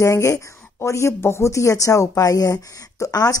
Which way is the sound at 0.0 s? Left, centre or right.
Left.